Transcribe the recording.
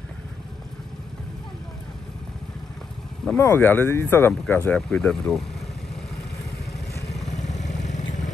No mogę, ale i co tam pokażę, jak pójdę w dół?